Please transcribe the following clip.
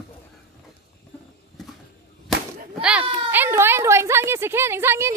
En ro engzat nge second engzat nge.